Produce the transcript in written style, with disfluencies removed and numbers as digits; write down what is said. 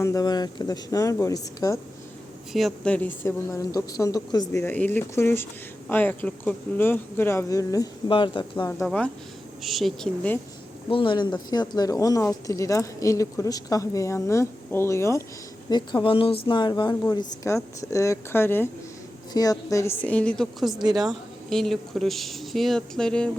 Da var arkadaşlar. Boriskat. Fiyatları ise bunların 99 lira 50 kuruş. Ayaklı, kulplu, gravürlü bardaklar da var. Şu şekilde. Bunların da fiyatları 16 lira 50 kuruş, kahve yanı oluyor. Ve kavanozlar var. Boriskat kare. Fiyatları ise 59 lira 50 kuruş fiyatları.